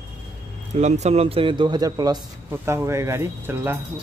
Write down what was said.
Lump sum ये 2000 plus होता होगा ये गाड़ी चल रहा।